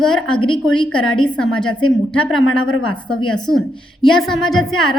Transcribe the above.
आगरी कोळी कराडी समाजाचे मोठ्या प्रमाणावर वास्तव्य असून या समाजाचे.